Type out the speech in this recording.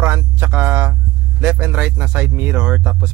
Front tsaka left and right na side mirror, tapos.